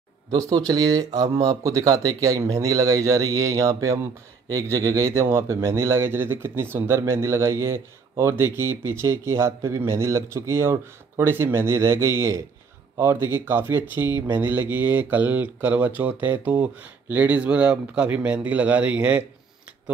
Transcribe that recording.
दोस्तों चलिए हम आपको दिखाते हैं क्या मेहंदी लगाई जा रही है। यहाँ पे हम एक जगह गए थे, वहाँ पे मेहंदी लगाई जा रही थी। कितनी सुंदर मेहंदी लगाई है। और देखिए पीछे के हाथ पे भी मेहंदी लग चुकी है और थोड़ी सी मेहंदी रह गई है। और देखिए काफ़ी अच्छी मेहंदी लगी है। कल करवा चौथ है तो लेडीज़ वगैरह काफ़ी मेहंदी लगा रही है। तो।